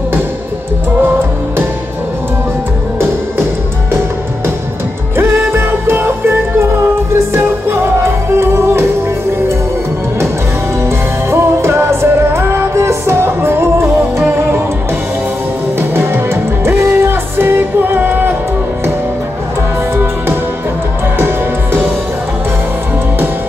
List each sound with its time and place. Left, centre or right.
5.6 s music: right
10.8 s music: right
15.9 s music: right